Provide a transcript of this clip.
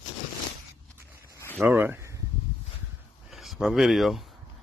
All right. It's my video.